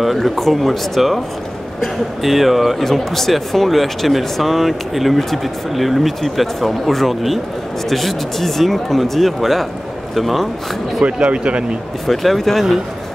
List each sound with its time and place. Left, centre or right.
0.0 s speech: centre
11.1 s speech: right
12.1 s speech: centre